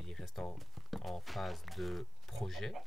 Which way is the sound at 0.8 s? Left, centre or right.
Centre.